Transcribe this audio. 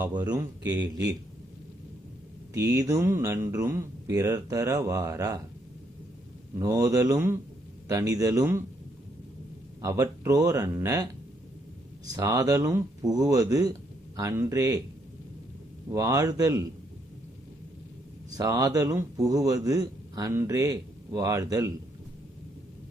யாவரும் கேளிர். தீதும் நன்றும் பிறர்தர வாரா நோதலும் தணிதலும் அவற்றோ ரன்ன சாதலும் புகுவது அன்றே வாழ்தல். சாதலும் புகுவது அன்றே வாழ்தல்.